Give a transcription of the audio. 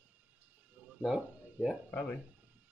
No? Yeah? Probably.